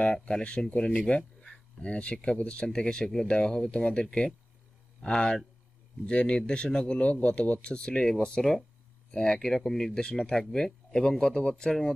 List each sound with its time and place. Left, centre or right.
0.0 s speech: centre
8.4 s speech: centre